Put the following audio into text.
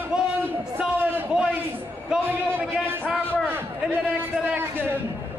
One solid voice going up against Harper in the next election.